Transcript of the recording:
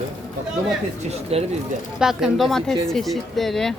Bak domates çeşitleri bizde. Bakın Pembesi, domates çerisi. çeşitleri.